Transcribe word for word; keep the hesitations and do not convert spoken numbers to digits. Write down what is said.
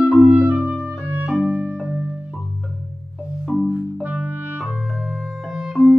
(no speech)